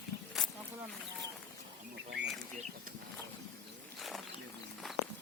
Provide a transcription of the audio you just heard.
మొగ్గలు ఉన్నాయా?